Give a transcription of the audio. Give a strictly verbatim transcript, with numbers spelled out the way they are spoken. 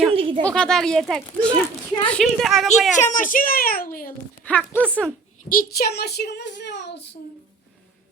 Şimdi gidelim. Bu kadar yeter. Şimdi, şimdi arabaya İç çamaşır ayarlayalım. Haklısın. İç çamaşırımız ne olsun?